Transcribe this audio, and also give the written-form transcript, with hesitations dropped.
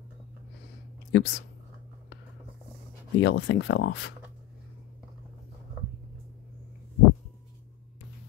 Oops. The yellow thing fell off.